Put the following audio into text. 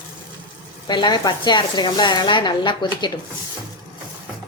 இப்போ எல்லாமே பச்சையாக அரைச்சிருக்கோம்ல, அதனால் நல்லா கொதிக்கட்டும்.